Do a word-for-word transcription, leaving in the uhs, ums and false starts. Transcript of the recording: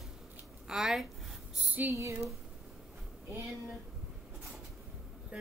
I see you in the